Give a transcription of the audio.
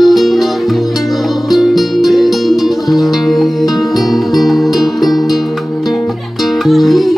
Profundo de tu partida.